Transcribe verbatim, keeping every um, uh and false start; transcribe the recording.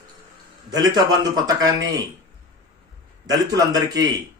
దళిత బంధు పథకాన్ని దళితులందరికీ.